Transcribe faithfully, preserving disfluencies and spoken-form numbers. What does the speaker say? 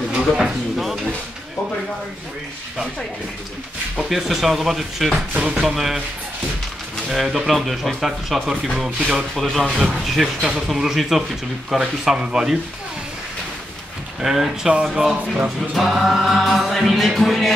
Długopis mi. Tak. Po pierwsze trzeba zobaczyć, czy jest podłączony do prądu. Jeżeli tak, to trzeba korki wyłączyć, ale podejrzewam, że w dzisiejszych czasach są różnicówki, czyli korek już sam wywali. E, trzeba go sprawdzić.